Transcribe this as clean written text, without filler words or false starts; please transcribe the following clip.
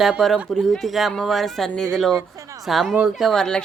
పిఠాపురం పురుహూతిక అమ్మవారి సన్నిధిలో సామూహిక వరలక్ష్మి.